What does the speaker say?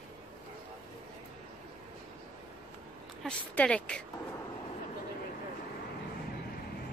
Aesthetic.